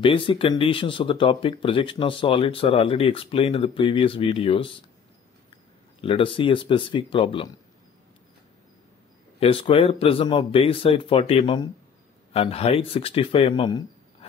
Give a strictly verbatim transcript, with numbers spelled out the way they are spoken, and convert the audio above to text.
Basic conditions of the topic projection of solids are already explained in the previous videos. Let us see a specific problem. A square prism of base height forty millimeters and height sixty-five millimeters.